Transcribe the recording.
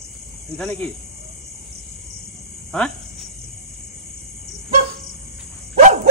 এখানে কি? হ্যাঁ?